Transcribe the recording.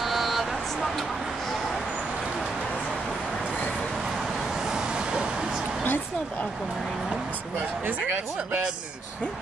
That's not the It's not the aquamarine one. Is it? I got some bad news.